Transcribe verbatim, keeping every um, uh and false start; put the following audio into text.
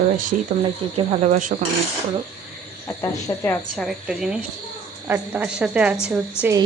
ভালোবাসি, তোমরা কে কে ভালোবাসো কমেন্ট করো। আর তার সাথে আছে আরেকটা জিনিস, আর তার সাথে আছে হচ্ছে এই।